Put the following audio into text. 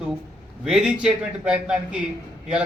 వేధించేటువంటి ప్రయత్నానికి ఇలా.